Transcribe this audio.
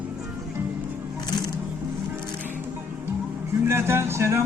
Cümleten selam.